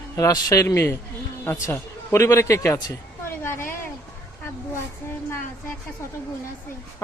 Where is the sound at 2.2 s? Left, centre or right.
Left.